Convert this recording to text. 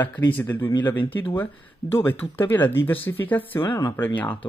La crisi del 2022, dove tuttavia la diversificazione non ha premiato.